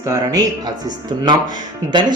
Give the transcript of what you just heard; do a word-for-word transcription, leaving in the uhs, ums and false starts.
ఆశిస్తున్నాం. ధనుసు.